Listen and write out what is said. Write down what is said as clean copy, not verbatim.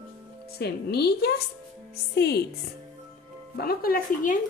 Semillas, seeds. Vamos con la siguiente.